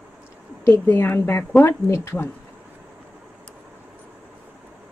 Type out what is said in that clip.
Take the yarn backward, knit 1.